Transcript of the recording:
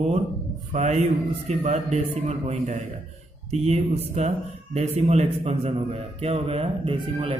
4 5, उसके बाद decimal point आएगा। तो ये उसका डेसिमल एक्सपेंशन हो गया। क्या हो गया? डेसिमल।